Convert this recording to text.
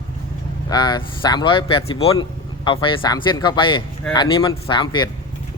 380 โวลต์เอาไฟ 3 เส้นเข้าไป เออ อันนี้มัน 3 เฟส